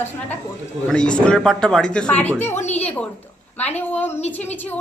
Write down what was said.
পড়াশোনাটা করতো। মানে স্কুলের পাঠটা বাড়িতে শুরু করে? বাড়িতে ও নিজে করতো, মানে ও মিছে মিছে।